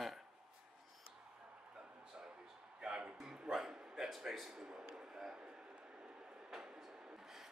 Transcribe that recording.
Nothing inside these. Yeah, I would, right, that's basically what would have happened.